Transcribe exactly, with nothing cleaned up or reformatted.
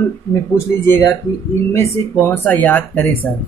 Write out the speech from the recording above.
में पूछ लीजिएगा कि इनमें से कौन सा याद करें सर।